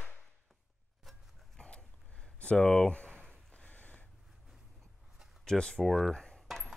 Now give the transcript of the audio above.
So just for